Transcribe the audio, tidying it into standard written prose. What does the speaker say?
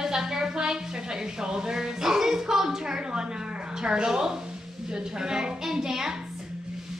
After a plank, stretch out your shoulders. This is called turtle in our Turtle. Do a turtle. And dance.